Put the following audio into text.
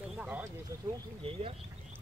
Cỏ gì sao xuống xuống vậy đó.